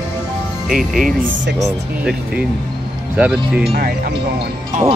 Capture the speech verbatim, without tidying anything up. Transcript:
eight eighty, sixteen, sixteen, seventeen. All right, I'm going.